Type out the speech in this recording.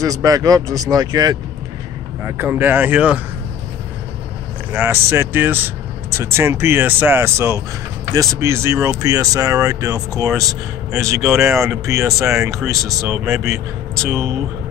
This back up just like that. I come down here and I set this to 10 PSI. So this would be 0 PSI right there, of course. As you go down, the PSI increases. So maybe 2,